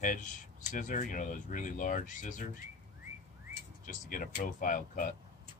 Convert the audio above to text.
Hedge scissor, you know, those really large scissors, just to get a profile cut.